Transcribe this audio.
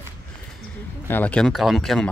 Ela quer no carro, não quer no mar.